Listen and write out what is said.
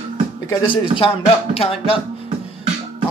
Because this is timed up, timed up.